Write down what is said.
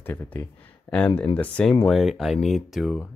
Activity. And in the same way, I need to